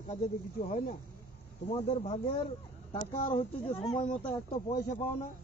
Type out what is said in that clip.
কাজে তো কিছু হয় না। তোমাদের ভাগের টাকার হচ্ছে যে সময় মতো একটা পয়সা পাও না।